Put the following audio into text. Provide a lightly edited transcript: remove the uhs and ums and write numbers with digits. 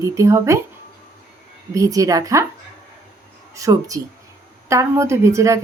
দিতে হবে ভেজে রাখা সবজি। তার মধ্যে ভেজে রাখা।